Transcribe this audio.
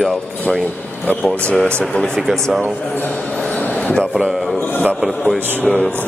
Que vem após essa qualificação, dá para depois.